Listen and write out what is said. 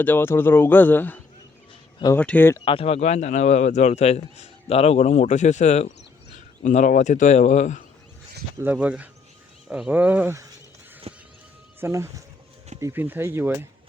હવે થોડો થોડો ઉગે છે. હવે ઠેઠ 8 વાગવા ને હવે અજવાળું થાય છે. દારો ઘણો મોટો છે ઉનાળો હોવાથી તો હવે લગભગ હવે છે ને ટિફિન થઈ ગયું હોય.